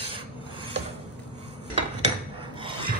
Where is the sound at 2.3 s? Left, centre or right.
Centre.